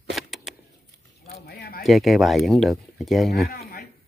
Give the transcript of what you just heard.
Chơi cây bài vẫn được mà chơi nè.